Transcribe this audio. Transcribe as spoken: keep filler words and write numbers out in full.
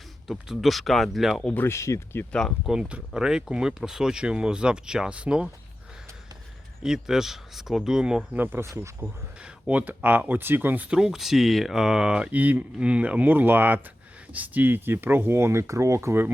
Тобто дошка для обрешітки та контррейку ми просочуємо завчасно і теж складуємо на просушку. От, а оці конструкції е, і мурлат, стійки, прогони, крокви.